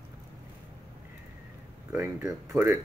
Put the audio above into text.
Going to put it